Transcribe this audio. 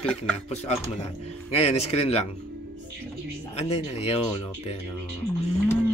Click na. Push out mo na. Ngayon, screen lang. Anday na. Yun, open. Oh.